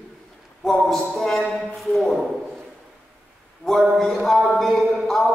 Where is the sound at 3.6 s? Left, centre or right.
Centre.